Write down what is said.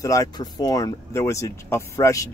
That I performed, there was a fresh